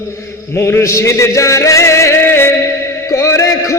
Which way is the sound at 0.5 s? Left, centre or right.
Left.